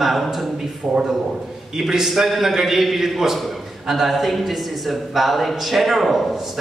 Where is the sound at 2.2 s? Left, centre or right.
Centre.